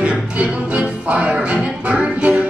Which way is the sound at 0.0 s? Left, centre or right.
Right.